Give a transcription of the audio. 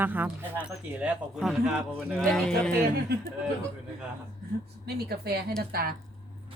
นะครับ ให้ทานข้าวจี่แล้วขอบคุณนะครับขอบคุณนะครับ ไม่มีกาแฟ เออขอบคุณนะครับ ไม่มีกาแฟให้น้ำตา